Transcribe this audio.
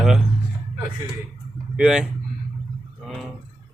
ก็คือ คือไหม อืม